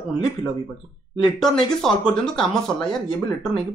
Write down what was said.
Only fill up ହେଇପାରୁଛି। Letter ନେଇକି solve କରିଦିଅନ୍ତୁ, କାମ ସରିଲା। ୟାର, ଇଏ ବି ଲେଟର ନେଇକି।